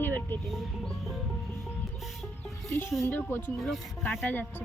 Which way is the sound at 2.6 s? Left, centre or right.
Left.